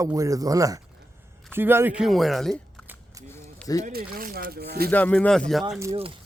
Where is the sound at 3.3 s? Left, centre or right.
Centre.